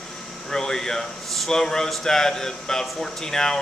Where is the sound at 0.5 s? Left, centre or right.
Centre.